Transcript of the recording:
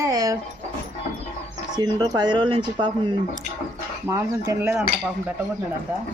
చిండ్రు 10 రోజుల నుంచి పాపం మాంసం తినలేదంట, పాపం పెట్టబోతున్నాడంట.